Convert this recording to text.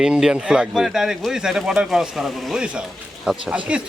Indian flag. একবারে direct বুঝছ, এটা বর্ডার ক্রস করা গরু বুঝছ। আচ্ছা। আর কি।